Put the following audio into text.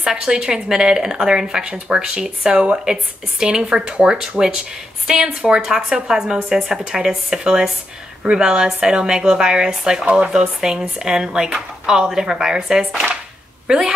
Sexually transmitted and other infections worksheet. So it's standing for TORCH, which stands for toxoplasmosis, hepatitis, syphilis, rubella, cytomegalovirus, like all of those things, and like all the different viruses. Really